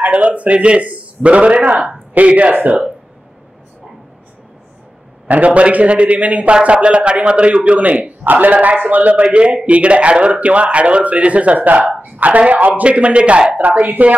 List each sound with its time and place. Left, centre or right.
0.1 s speech: right
5.3 s speech: right
6.5 s speech: right
8.3 s a man's voice: right
9.3 s a man's voice: right